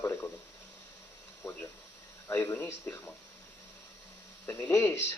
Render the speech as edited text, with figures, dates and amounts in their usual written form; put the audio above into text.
Перекладом. Отже, Айдуні Стихман. Тамілеїсь.